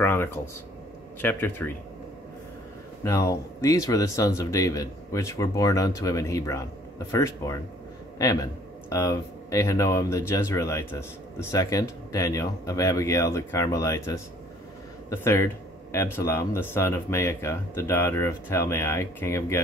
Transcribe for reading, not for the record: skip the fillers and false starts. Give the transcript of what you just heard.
Chronicles, chapter 3. Now, these were the sons of David, which were born unto him in Hebron. The firstborn, Ammon, of Ahinoam the Jezreelitess. The second, Daniel, of Abigail the Carmelitess. The third, Absalom, the son of Maacah, the daughter of Talmai, king of